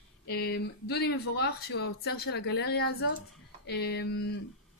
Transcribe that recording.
דודי מבורך, שהוא האוצר של הגלריה הזאת.